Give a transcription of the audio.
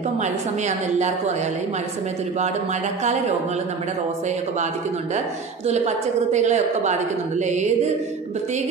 ഇപ്പം മഴ സമയമാണെന്ന് എല്ലാവർക്കും അറിയാമല്ലോ. ഈ മഴ സമയത്ത് ഒരുപാട് മഴക്കാല രോഗങ്ങൾ നമ്മുടെ റോസയൊക്കെ ബാധിക്കുന്നുണ്ട്, അതുപോലെ പച്ചക്കറി തൈകളെയൊക്കെ ബാധിക്കുന്നുണ്ടല്ലേ. ഏത് പ്രത്യേകിച്ച്.